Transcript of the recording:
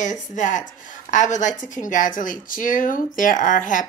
Is that I would like to congratulate you. There are happy.